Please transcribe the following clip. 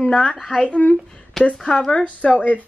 Not heighten this cover so it